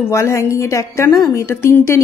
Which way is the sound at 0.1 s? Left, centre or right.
Left.